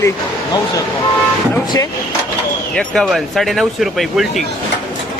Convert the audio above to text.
900. 951, 950 रुपये गुलटी.